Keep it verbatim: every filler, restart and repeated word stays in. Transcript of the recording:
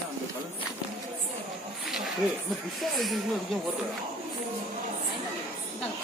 ஏய், இந்த புஷ்ஷா.